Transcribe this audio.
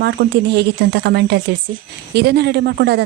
ಮಾಡ್ಕೊಂಡು ತಿನ್ನಿ, ಹೇಗಿತ್ತು ಅಂತ ಕಮೆಂಟಲ್ಲಿ ತಿಳಿಸಿ. ಇದನ್ನು ರೆಡಿ ಮಾಡ್ಕೊಂಡು.